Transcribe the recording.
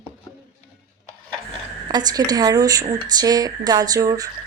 আজকে ঢ্যাঁড়স, উচ্ছে, গাজর।